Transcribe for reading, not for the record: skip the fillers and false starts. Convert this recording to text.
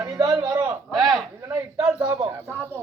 அணிதால் வரோம், இல்லைன்னா இட்டால் சாபம். சாபம்.